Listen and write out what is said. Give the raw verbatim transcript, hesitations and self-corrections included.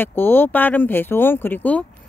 했고 빠른 배송, 그리고.